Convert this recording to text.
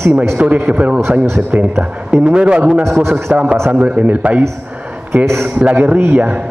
Historia que fueron los años 70. Enumero algunas cosas que estaban pasando en el país, que es la guerrilla.